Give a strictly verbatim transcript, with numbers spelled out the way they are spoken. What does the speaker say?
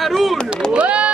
Barulho!